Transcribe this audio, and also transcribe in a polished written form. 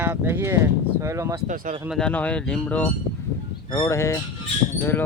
બેસીએ, સોયલો મસ્ત સરસ મજાનો હોય, લીમડો રોડ હે, જોઈ લો.